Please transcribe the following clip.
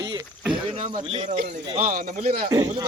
ನಮ್ಮ.